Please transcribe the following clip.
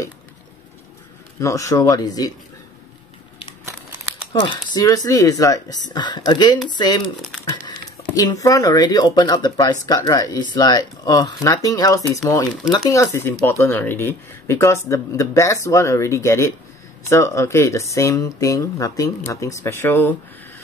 Not sure what is it. Oh, seriously, it's like, again, same. In front already open up the price card, right? It's like, oh, nothing else is important already, because the best one already get it. So okay, the same thing, nothing special.